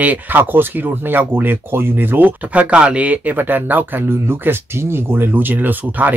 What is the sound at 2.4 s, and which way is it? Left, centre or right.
Speech, right.